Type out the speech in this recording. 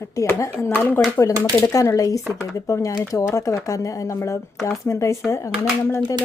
കട്ടിയാണ്, എന്നാലും കുഴപ്പമില്ല, നമുക്ക് എടുക്കാനുള്ള ഈസിക്ക്. ഇതിപ്പം ഞാൻ ചോറൊക്കെ വെക്കാൻ നമ്മൾ ജാസ്മിൻ റൈസ് അങ്ങനെ നമ്മൾ എന്തെങ്കിലും.